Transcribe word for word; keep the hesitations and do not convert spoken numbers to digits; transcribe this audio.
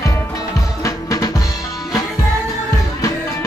Neden öldüm?